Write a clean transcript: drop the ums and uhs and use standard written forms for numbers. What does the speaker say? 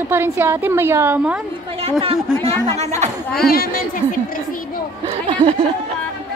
Pa rin si ate, mayaman. Mayaman sa sipresibo.